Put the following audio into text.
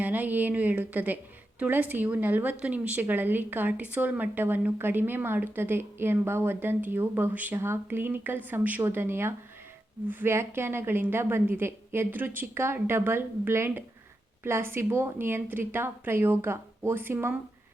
ಏನು ಹೇಳುತ್ತದೆ? ತುಳಸಿಯು 40 ನಿಮಿಷಗಳಲ್ಲಿ ಕಾರ್ಟಿಸೋಲ್ ಮಟ್ಟವನ್ನು ಕಡಿಮೆ ಮಾಡುತ್ತದೆ ಎಂಬ ವದಂತಿಯು ಬಹುಶಃ ಕ್ಲಿನಿಕಲ್ ಸಂಶೋಧನೆಯ ವ್ಯಾಖ್ಯಾನಗಳಿಂದ ಬಂದಿದೆ. ಯಾದೃಚ್ಛಿಕ, ಡಬಲ್ ಬ್ಲೈಂಡ್, ಪ್ಲಾಸಿಬೊ ನಿಯಂತ್ರಿತ ಪ್ರಯೋಗ. ಓಸಿಮಮ್.